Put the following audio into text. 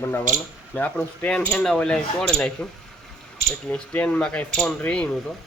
બનાવવાનો. ને આપણું સ્ટેન્ડ છે ને ઓલા તોડી નાખ્યું, એટલે સ્ટેન્ડમાં કંઈ ફોન રહી નહોતો.